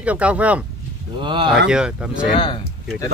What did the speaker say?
Câu câu phải không? Được. À, chưa, tôm xịn. Chưa.